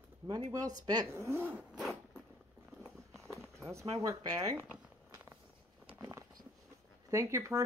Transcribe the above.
Money well spent. That's my work bag. Thank you,